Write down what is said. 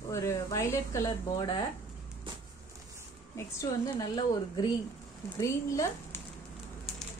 ஒரு violet colour border. Next வந்து நல்ல ஒரு க்ரீனில்.